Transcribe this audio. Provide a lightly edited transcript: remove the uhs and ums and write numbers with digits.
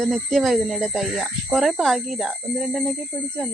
നിത്യവഴുതനയുടെ തയ്യാ. കുറേ പാകിയതാ, ഒന്ന് രണ്ടെണ്ണമൊക്കെ പിടിച്ച് വന്നു.